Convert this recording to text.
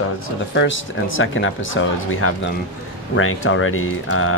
So the first and second episodes, we have them ranked already.